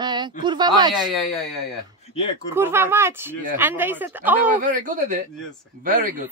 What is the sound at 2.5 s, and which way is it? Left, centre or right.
Speech, centre.